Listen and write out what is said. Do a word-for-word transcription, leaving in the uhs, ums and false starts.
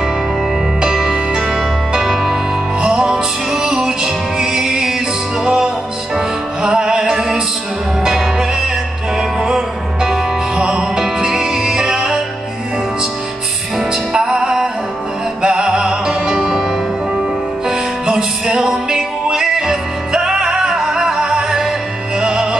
All to Jesus I surrender. Humbly at His feet I bow. Lord, fill me with thy love.